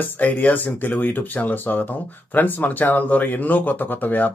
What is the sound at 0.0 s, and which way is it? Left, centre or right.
Speech, left.